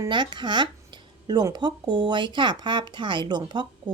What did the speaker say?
นะคะ หลวงพ่อกวยค่ะ ภาพถ่ายหลวงพ่อก